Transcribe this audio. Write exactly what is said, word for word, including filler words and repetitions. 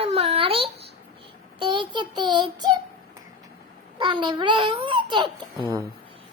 മാറി തേച്ച് തേച്ച് ദാണ്ടെ ഇവിടെ അങ്ങ് തേക്ക്. ഉം.